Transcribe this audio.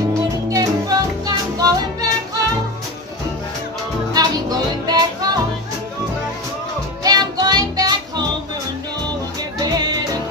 Wouldn't get broke, I'm going back home. I'll be going back home. Yeah, I'm going back home where I know I'll get better.